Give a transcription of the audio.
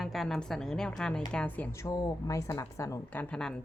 การนำเสนอแนวทางในการเสี่ยงโชค ไม่สนับสนุนการพนัน